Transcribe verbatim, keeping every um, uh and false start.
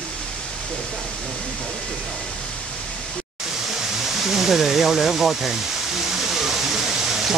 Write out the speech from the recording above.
上到嚟有兩個亭。